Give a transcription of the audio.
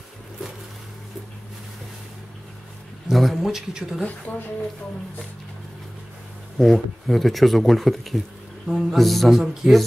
Давай. Замочки что-то, да? Тоже не помню. О, это что за гольфы такие? Ну, они на замке.